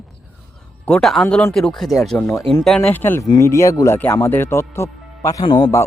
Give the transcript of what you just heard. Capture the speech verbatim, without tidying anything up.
গোটা আন্দোলনকে রুখে দেওয়ার জন্য ইন্টারন্যাশনাল মিডিয়াগুলোকে আমাদের তথ্য পাঠানো বা।